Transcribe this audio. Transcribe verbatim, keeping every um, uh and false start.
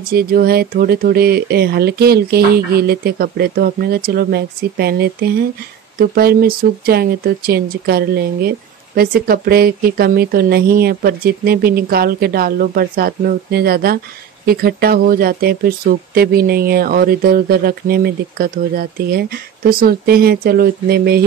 जो है थोड़े थोड़े हल्के हल्के ही गीले थे कपड़े, तो हमने कहा चलो मैक्सी पहन लेते हैं, दोपहर में सूख जाएंगे तो चेंज कर लेंगे। वैसे कपड़े की कमी तो नहीं है, पर जितने भी निकाल के डाल लो बरसात में उतने ज़्यादा इकट्ठा हो जाते हैं, फिर सूखते भी नहीं हैं और इधर उधर रखने में दिक्कत हो जाती है। तो सोचते हैं चलो इतने में ही।